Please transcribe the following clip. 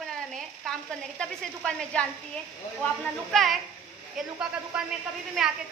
में काम करने की तभी से दुकान में जानती है। वो अपना लुका है, ये लुका का दुकान में कभी भी मैं आके।